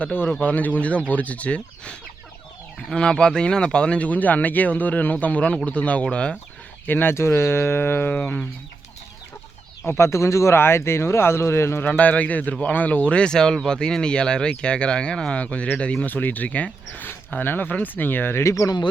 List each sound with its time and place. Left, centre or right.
0.0 s speech: left
6.8 s speech: left
8.1 s speech: left
9.8 s speech: left
11.8 s speech: left
17.1 s speech: left
18.4 s speech: left